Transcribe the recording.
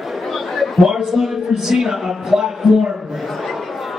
Bars loaded for Zena on platform.